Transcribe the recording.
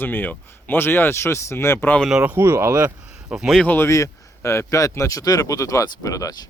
Розумію. Може, я щось неправильно рахую, але в моїй голові 5 на 4 буде 20 передач.